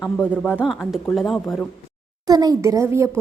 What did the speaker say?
50 ரூபா தான், அதுக்குள்ளே தான் வரும். வாசனை திரவிய.